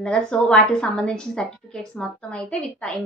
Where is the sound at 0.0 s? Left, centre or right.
Centre.